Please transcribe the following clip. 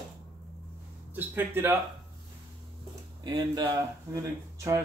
Just picked it up, and I'm gonna try.